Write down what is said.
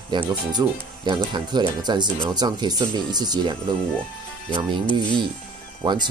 两个辅助，两个坦克，两个战士，然后这样可以顺便一次解两个任务哦。两名绿翼完成。